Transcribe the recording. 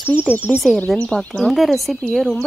Sweet எப்படி செய்யறதுன்னு பார்க்கலாம். இந்த ரெசிபியை ரொம்ப